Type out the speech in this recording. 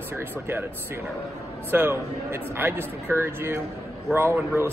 Serious look at it sooner. So I just encourage you, we're all in real